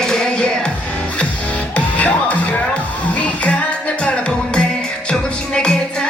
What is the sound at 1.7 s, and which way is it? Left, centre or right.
Music, left.